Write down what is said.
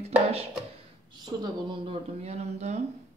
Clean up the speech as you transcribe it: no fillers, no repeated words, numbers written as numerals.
Miktar su da bulundurdum yanımda.